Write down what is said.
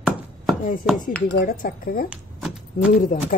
వేసేసి ఇది కూడా చక్కగా నూరుదాం.